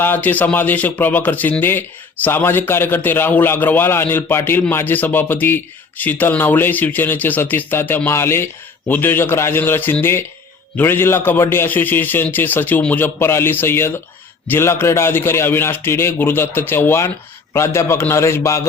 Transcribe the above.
चे समादेशक प्रभाकर शिंदे, सामाजिक कार्यकर्ते राहुल अग्रवाल, अनिल पाटील, माजी सभापती शीतल नवले, शिवसेनेचे सतीश तात्या महाले, उद्योजक राजेंद्र शिंदे, धुळे जिल्हा कबड्डी असोसिएशनचे सचिव मुजफ्फर अली सय्यद, जिल्हा क्रीडा अधिकारी अविनाश टिडे, गुरुदत्त चव्हाण, प्राध्यापक नरेश बाग.